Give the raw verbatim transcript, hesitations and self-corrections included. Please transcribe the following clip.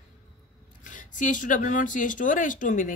C H two double bond C H two और H two मिलेगा।